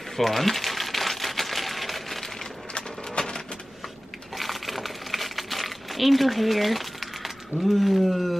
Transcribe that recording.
Fun. Angel hair. Ooh.